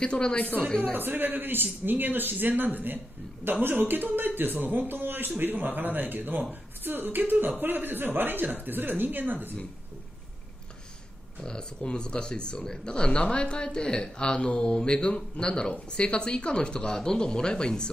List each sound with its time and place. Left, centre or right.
0.0 s speech: left
0.9 s speech: right
11.4 s speech: centre